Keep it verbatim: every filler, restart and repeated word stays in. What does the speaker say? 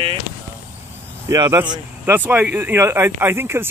Yeah, that's that's why, you know, I, I think because.